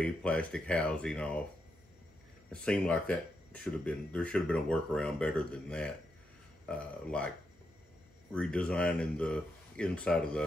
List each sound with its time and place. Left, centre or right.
0.0 s speech: centre
2.5 s speech: centre
8.3 s speech: centre